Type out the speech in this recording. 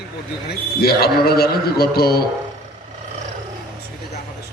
যে আপনারা জানেন যে গত